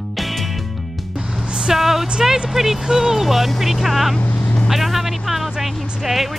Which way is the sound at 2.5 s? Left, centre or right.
Centre.